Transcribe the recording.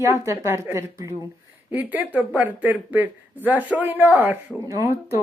Я тепер терплю. І ти тепер терпиш. За що й нашу? Ото.